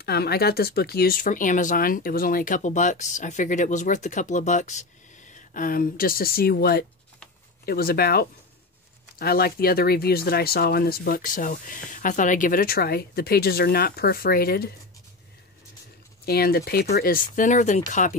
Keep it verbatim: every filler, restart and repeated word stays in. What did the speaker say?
Um, I got this book used from Amazon. It was only a couple bucks. I figured it was worth a couple of bucks um, just to see what it was about. I like the other reviews that I saw on this book, so I thought I'd give it a try. The pages are not perforated, and the paper is thinner than copy.